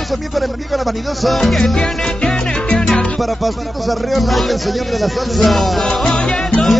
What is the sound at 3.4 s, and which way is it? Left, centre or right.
Music, centre.